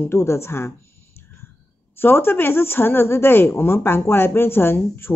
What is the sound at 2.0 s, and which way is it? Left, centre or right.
A woman's voice, left.